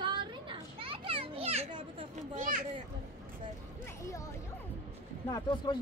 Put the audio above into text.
نه، تو.